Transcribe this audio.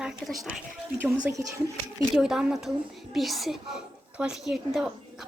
Arkadaşlar, videomuza geçelim. Videoyu da anlatalım. Birisi tuvalete girdiğinde.